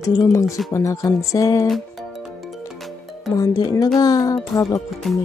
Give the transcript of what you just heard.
Etu toh mangso bana khan ase. Moikhan toh eneka bhal para khotom.